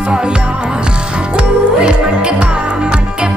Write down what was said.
For ya. Ooh, ma che.